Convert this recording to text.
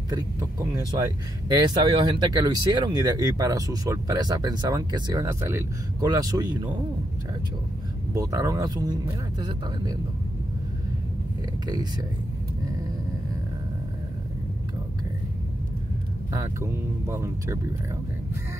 Estrictos con eso. He sabido gente que lo hicieron y para su sorpresa pensaban que se iban a salir con la suya y no, muchachos. Botaron a su... Mira, este se está vendiendo. ¿Qué dice ahí? Ok. Ah, con un volunteer. Ok.